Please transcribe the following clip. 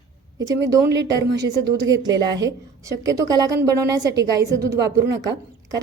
इथे मी 2 लिटर म्हशीचं दूध घेतलेलं आहे. शक्यतो कलाकंद बनवण्यासाठी गाईचं दूध वापरू नका, कारण